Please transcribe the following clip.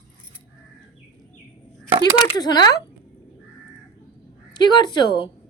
কি করছো সোনা, কি করছো?